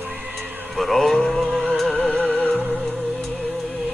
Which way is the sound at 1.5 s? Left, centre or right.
Centre.